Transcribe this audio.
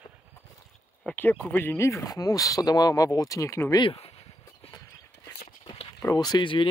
Aqui é a curva de nível. Vamos só dar uma voltinha aqui no meio para vocês verem.